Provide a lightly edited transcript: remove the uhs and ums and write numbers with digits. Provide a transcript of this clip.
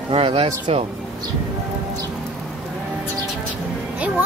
All right, last two.